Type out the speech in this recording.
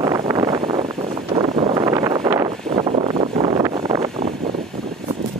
(no speech)